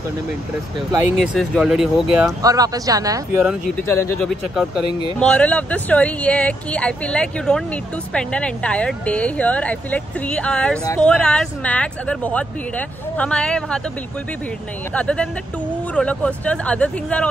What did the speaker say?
करने में इंटरेस्ट है। फ्लाइंग एसेस जो ऑलरेडी हो गया और वापस जाना है। फियोरन जीटी चैलेंज है जो भी चेकआउट करेंगे। Moral of the story ये है कि I feel like you don't need to spend an entire day here. I feel like 3 hours, 4 hours max अगर बहुत भीड़ है। हम आए वहाँ तो बिल्कुल भी भीड़ नहीं है। Other than the 2 roller coasters, other things are.